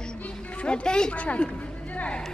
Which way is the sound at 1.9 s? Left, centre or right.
Left.